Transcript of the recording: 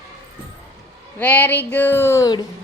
Very good.